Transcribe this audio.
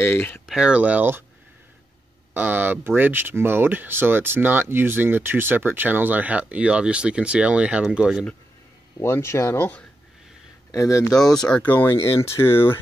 A parallel bridged mode, so it's not using the two separate channels. I have, you obviously can see I only have them going in one channel, and then those are going into